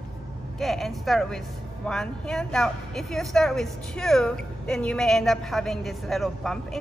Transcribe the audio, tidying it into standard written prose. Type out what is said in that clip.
Okay, and start with one hand. Now, if you start with two, then you may end up having this little bump in.